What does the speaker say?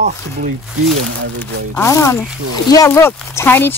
Possibly be an Everglades. I don't know. Sure. Yeah, look, tiny.